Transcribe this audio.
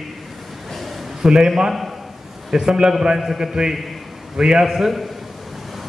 Sulaiman, SMLAC branch secretary Riyas.